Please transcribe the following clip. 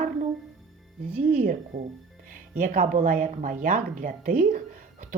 Зірку, яка була як маяк для тих, хто